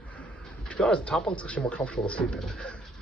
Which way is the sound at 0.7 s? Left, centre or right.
Centre.